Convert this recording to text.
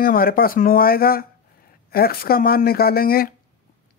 हमारे पास 9 आएगा। x का मान निकालेंगे।